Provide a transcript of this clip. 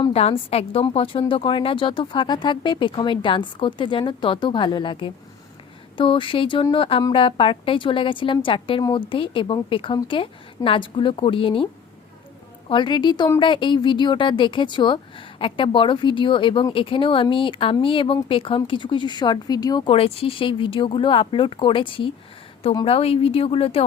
Dance একদম পছন্দ করে না, যত ফাঁকা থাকবে পেখমের ডান্স করতে যেন তত ভালো লাগে। তো সেই জন্য আমরা পার্কটাই চলে গেছিলাম 4টের মধ্যেই এবং পেখমকে নাচগুলো করিয়ে নিই। অলরেডি তোমরা এই ভিডিওটা দেখেছো, একটা বড় ভিডিও, এবং এখানেও আমি এবং পেখম কিছু কিছু শর্ট ভিডিও করেছি, সেই ভিডিওগুলো আপলোড করেছি। তোমরাও এই ভিডিওগুলোতে।